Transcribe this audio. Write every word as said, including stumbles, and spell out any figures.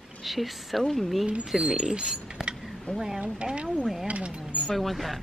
She's so mean to me. Wow, wow, wow, wow. I want that.